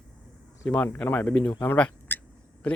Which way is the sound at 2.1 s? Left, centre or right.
Left.